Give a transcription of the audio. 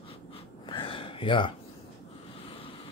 Yeah.